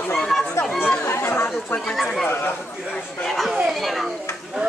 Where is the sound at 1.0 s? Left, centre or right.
Left.